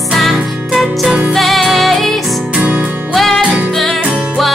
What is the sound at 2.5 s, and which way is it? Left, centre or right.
Music, centre.